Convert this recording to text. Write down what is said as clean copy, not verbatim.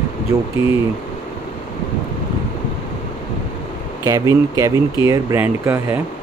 जो कि CavinKare brand का है।